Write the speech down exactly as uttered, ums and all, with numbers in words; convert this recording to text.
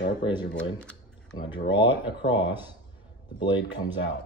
Sharp razor blade. When I draw it across, the blade comes out.